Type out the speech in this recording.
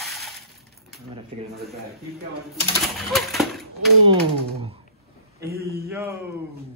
I'm gonna have to get another bag. Keep going. Oh. Hey, yo.